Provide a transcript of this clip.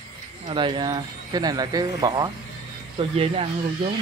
Ở đây cái này là cái bỏ cho dê nó ăn cô chú.